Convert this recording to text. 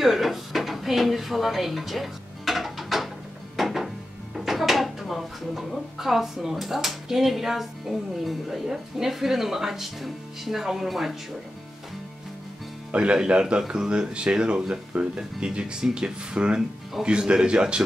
Peynir falan eriyecek. Kapattım altını bunu. Kalsın orada. Gene biraz unlayayım burayı. Yine fırınımı açtım. Şimdi hamurumu açıyorum. Öyle ileride akıllı şeyler olacak böyle. Diyeceksin ki fırın 100 derece açıldı.